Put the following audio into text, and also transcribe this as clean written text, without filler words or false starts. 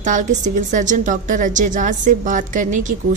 अस्पताल के civil surgeon doctor Ajay Raj से बात करने की कोशिश।